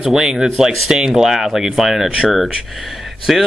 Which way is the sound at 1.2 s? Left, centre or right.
Centre.